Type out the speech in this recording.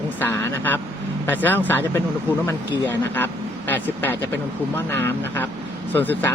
องศานะครับ 85 องศาจะเป็นอุณหภูมิน้ำมันเกียร์นะครับ 88 จะเป็นอุณหภูมิหม้อน้ำนะครับ ส่วน 13